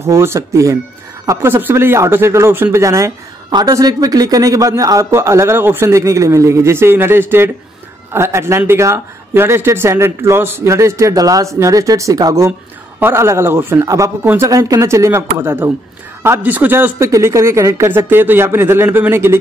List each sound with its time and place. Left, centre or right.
0.0 s a woman's voice: right
1.5 s speech: right
2.8 s speech: right
3.4 s a woman's voice: right
3.7 s speech: right
11.1 s speech: right
13.0 s speech: right
13.8 s speech: right
14.2 s speech: right
14.5 s speech: right
17.0 s speech: right